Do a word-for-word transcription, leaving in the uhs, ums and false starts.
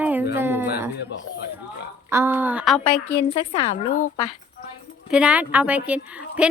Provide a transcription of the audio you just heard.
ไม่ เดี๋ยว เป็นไร หมูมาพี่จะบอกถอยดีกว่า เออเอาไปกินสักสามลูกปะ พี่นัทเอาไปกินพี่